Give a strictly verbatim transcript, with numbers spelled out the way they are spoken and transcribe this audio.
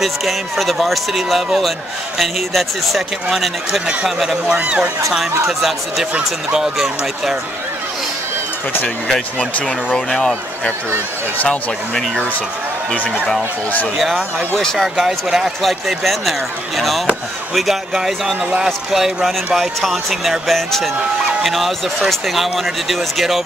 His game for the varsity level, and, and he that's his second one, and it couldn't have come at a more important time because that's the difference in the ball game right there. Coach, you guys won two in a row now after it sounds like many years of losing the Bountifuls. Uh, yeah, I wish our guys would act like they've been there, you know. We got guys on the last play running by, taunting their bench, and, you know, that was the first thing I wanted to do is get over.